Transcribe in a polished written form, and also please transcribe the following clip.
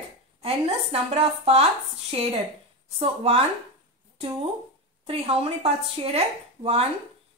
N is number of paths shaded. So 1, 2, 3. How many paths shaded? 1,